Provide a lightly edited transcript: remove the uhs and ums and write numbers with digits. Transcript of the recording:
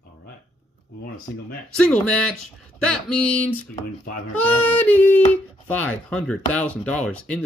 All right. We want a single match. Single match. That means we win $500,000. Money. $500,000 in the